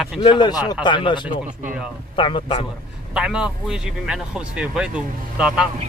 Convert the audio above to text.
لا لا، شنو الطعمه؟ شنو الطعمه؟ الطعمه خويا جيبي معنا خبز فيه بيض وبطاطا.